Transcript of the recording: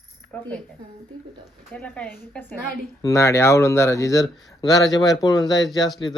टोप आहे काय? ती बी टॉप. त्याला काय हे कसं आहे? नाडी. नाडी आवळून धरायची, जर घराच्या बाहेर पळून जायची असली.